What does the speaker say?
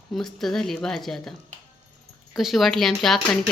मस्त झाली भाजी आता. कशी वाटली आमच्या आकाने?